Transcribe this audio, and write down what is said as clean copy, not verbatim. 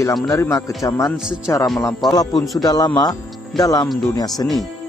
Menerima kecaman secara melampau walaupun sudah lama dalam dunia seni.